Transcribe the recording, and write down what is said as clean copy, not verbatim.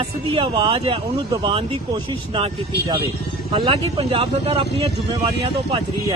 دی آواز ہے، اوہنوں دباؤن دی کوشش نہ کیتی جاوے۔ حالانکہ پنجاب سرکار اپنیاں ذمہ واریاں توں بھج رہی ہے۔